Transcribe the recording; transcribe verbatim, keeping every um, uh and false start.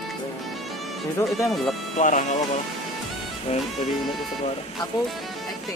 Itu itu emang gelap. Satu arah nggak apa-apa lah. Jadi ini satu arah. Aku acting.